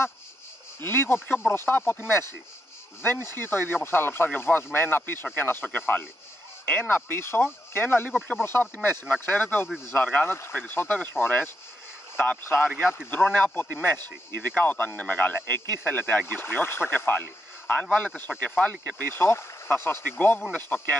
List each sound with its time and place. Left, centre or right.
0.7 s speech: left
10.2 s speech: left
19.2 s speech: left